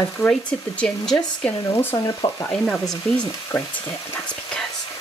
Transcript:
I've grated the ginger, skin and all, so I'm going to pop that in. Now there's a reason I've grated it, and that's because